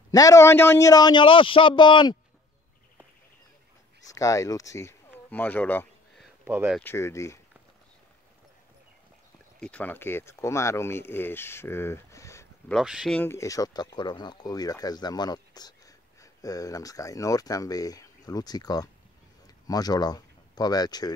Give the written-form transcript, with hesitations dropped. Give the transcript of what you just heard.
Ne rohanj annyira, anya, lassabban! Sky, Luci, Mazsola, Pavel Csődi. Itt van a két Komáromi és Blushing, és ott akkor újra kezdem. Van ott, nem Sky, Northern Way, Lucika, Mazsola, Pavel Csődi.